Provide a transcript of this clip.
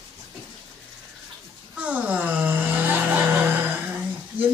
You